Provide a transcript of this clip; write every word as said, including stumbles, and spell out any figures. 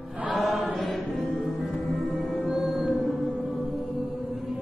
Hallelujah.